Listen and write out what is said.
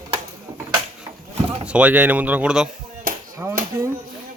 সবাইকে নেমন্তন্ন করে দাও। Sound king.